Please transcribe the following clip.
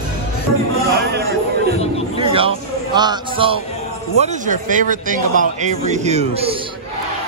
Here you go. So, what is your favorite thing about Avery Hughes?